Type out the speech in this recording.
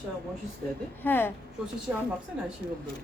Komşu istedi. He. Şu çiçeği almak sana şey oldu.